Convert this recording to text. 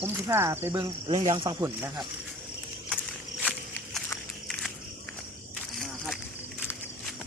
ผมสิพาไปเบิ่งเรื่องยังฟังผลนะครับ มาครับ